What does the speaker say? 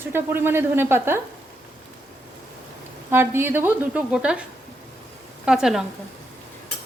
কিছুটা পরিমাণে ধনে পাতা, আর দিয়ে দেবো দুটো গোটা কাঁচা লঙ্কা।